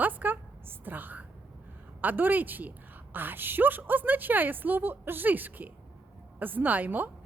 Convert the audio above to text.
Ласка, страх. А до речі, а що ж означає слово "жижки"? Знаймо.